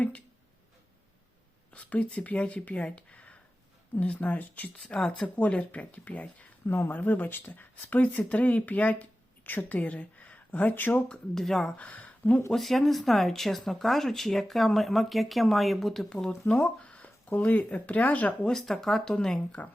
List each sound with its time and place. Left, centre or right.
1.7 s a sound: left
2.2 s speech: left
4.9 s speech: left
6.7 s a woman's voice: left
11.3 s speech: centre
11.8 s speech: left
12.5 s speech: centre
16.5 s speech: left
18.4 s speech: centre
19.5 s speech: left